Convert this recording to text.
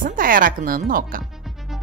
തയ്യാറാക്കുന്നതെന്ന് നോക്കാം.